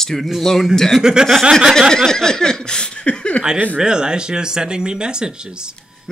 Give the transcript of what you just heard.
Student loan debt. I didn't realize she was sending me messages.